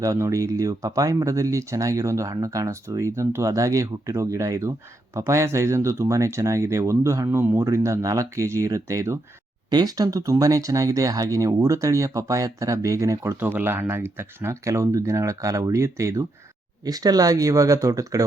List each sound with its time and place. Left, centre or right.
0.0 s speech: right
7.3 s speech: right
9.6 s speech: right
13.3 s speech: right
16.8 s speech: right